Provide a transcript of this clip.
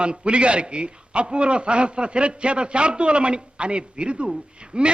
పులిగారికి అపూర్వ సహస్ర శిరచ్ఛేద శార్దూలమణి అనే బిరుదు.